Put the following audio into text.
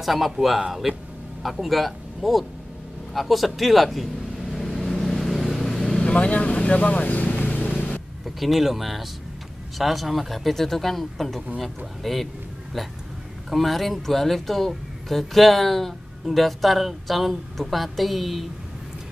Sama Bu Alip, aku nggak mood. Aku sedih lagi. Emangnya ada apa, Mas? Begini loh, Mas, saya sama Gapit itu kan pendukungnya Bu Alip. Lah, kemarin Bu Alip tuh gagal mendaftar calon bupati.